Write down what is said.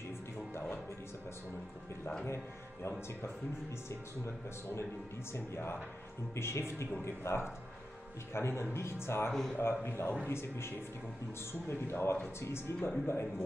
Beschäftigung dauert bei dieser Personengruppe lange. Wir haben ca. 500 bis 600 Personen in diesem Jahr in Beschäftigung gebracht. Ich kann Ihnen nicht sagen, wie lange diese Beschäftigung in Summe gedauert hat. Sie ist immer über ein